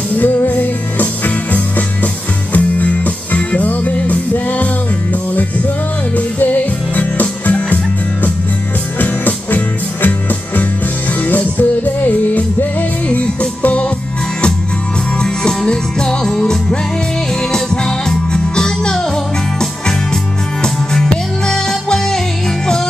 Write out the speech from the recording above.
The rain coming down on a sunny day. Yesterday and days before, sun is cold and rain is hot. I know, been that way for.